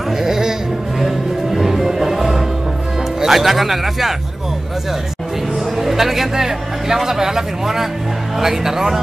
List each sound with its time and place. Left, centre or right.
0.2 s music: centre
0.9 s music: centre
3.2 s speech: centre
5.8 s a man's voice: centre